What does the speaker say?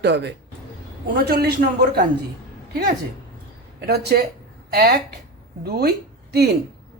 হবে। 39 নম্বর কাঞ্জি, ঠিক আছে? এটা হচ্ছে 1 2 3।